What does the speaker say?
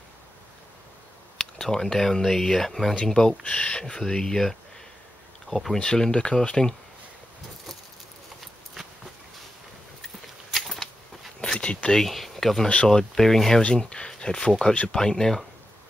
Tighten down the mounting bolts for the hopper and cylinder casting. Fitted the governor side bearing housing. It's had 4 coats of paint now.